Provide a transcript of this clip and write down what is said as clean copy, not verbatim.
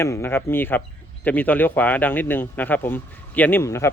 นนะครับมีครับจะมีตอนเลี้ยวขวาดังนิดนึงนะครับผมเกียร์นิ่มนะครับ